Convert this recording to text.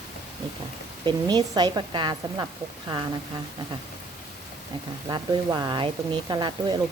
นี่ค่ะ เป็นมีดไซส์ปากกาสำหรับพกพานะคะนะคะ รัดด้วยหวาย ตรงนี้ก็รัดด้วยอลู